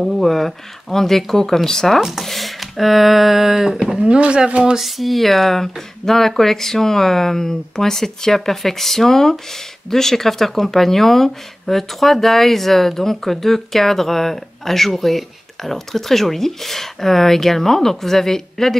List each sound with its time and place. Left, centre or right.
0.0 s speech: centre
2.0 s speech: centre
2.2 s a sound: centre
4.5 s speech: right
4.7 s speech: centre